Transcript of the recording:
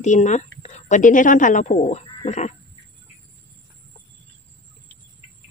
ดินเนาะกดดินให้ท่อนพันธุ์เราโผล่นะคะ